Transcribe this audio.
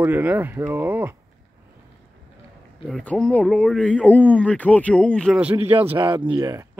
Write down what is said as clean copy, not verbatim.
Leute, ne? Ja. Da kommen noch Leute hier. Oh, mit kurzer Hose, das sind die ganz Harten hier.